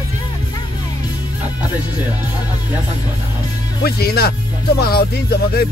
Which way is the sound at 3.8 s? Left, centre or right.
Left.